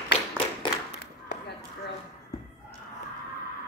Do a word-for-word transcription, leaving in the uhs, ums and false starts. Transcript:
You got this, girl.